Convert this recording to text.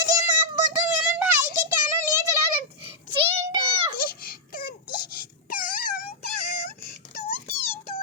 মাব্বো, তুমি আমার ভাইকে কেন নিয়ে চলে যাচ্ছ? চিন্টু।